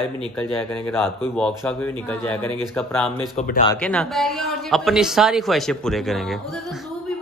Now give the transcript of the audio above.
भी निकल जाया करेंगे, रात को वॉक शॉक पे भी निकल जाया करेंगे। इसका प्राम में इसको बिठा के ना अपनी सारी ख्वाहिशें पूरे करेंगे। उधर तो ज़ू भी।